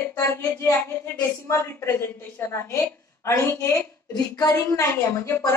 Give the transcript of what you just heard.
तर हे जे आहे ते डेसिमल रिप्रेझेंटेशन आहे आणि हे रिकरिंग नाही आहे, म्हणजे परत.